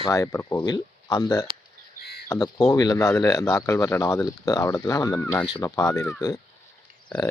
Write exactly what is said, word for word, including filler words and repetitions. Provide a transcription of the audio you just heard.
ராயப்பர் கோவில். அந்த அந்த கோவில் அந்த அதில் அந்த ஆக்கள் வர்ற இடம், அதில் அவடத்துல அந்த நான் சொன்ன பாதை இருக்குது.